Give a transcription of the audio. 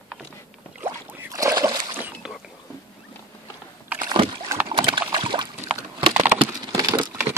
Судак.